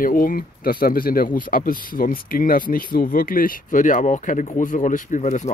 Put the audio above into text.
Hier oben, dass da ein bisschen der Ruß ab ist, sonst ging das nicht so wirklich. Sollte ja aber auch keine große Rolle spielen, weil das nur